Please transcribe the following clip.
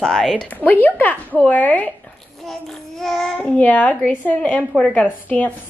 Side. What you got, Port? Yeah, Grayson and Porter got a stamp